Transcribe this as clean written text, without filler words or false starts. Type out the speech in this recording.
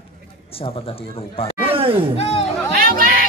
Siapa tadi lupa. Mulai.